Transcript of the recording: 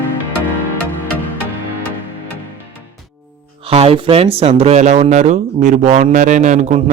Hi friends, అందరూ ఎలా ఉన్నారు? మీరు బాగున్నారని అనుకుంటున్నాను.